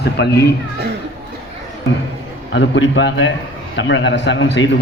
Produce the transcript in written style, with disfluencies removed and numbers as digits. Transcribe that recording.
பள்ளி, அது குறிப்பாக தமிழக அரசாங்கம் செய்து.